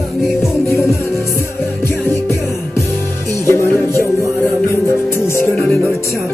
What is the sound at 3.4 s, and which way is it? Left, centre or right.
Music, left.